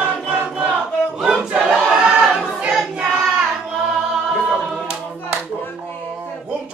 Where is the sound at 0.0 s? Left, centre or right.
Right.